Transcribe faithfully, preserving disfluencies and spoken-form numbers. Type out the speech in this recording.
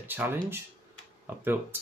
Challenge. I built